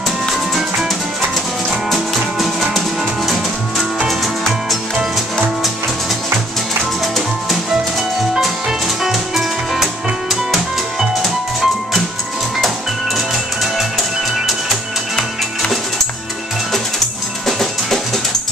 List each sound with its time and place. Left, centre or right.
0.3 s music: centre
2.1 s music: centre
8.4 s music: centre
11.0 s music: centre
15.1 s music: centre
17.5 s music: centre